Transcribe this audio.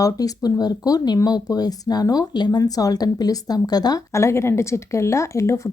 పావు tea spoon వరకు నిమ్మ ఉప్పు వేస్తున్నాను. లెమన్ సాల్ట్ అని పిలుస్తాం కదా. అలాగే 2 చిటికెళ్ళ ఎల్లో ఫుడ్.